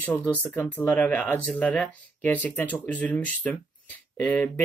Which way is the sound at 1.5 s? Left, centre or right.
Centre.